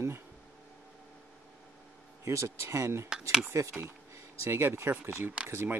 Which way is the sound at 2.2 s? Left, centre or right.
Right.